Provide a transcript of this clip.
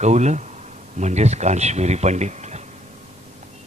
कौल म्हणजेच काश्मीरी पंडित.